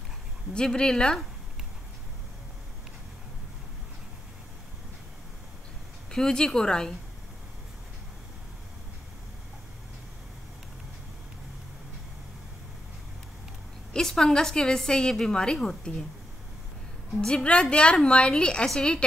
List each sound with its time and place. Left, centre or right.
0.6 s a woman's voice: centre
6.1 s a woman's voice: centre
13.9 s a woman's voice: centre
17.2 s a woman's voice: centre